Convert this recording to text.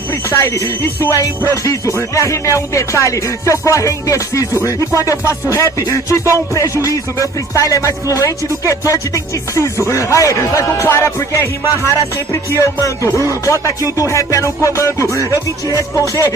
Freestyle, isso é improviso. Minha rima é um detalhe, seu corre é indeciso. E quando eu faço rap, te dou um prejuízo. Meu freestyle é mais fluente do que dor de dente siso. Aê, mas não para porque é rima rara sempre que eu mando. Bota aqui o do rap é no comando. Eu vim te responder.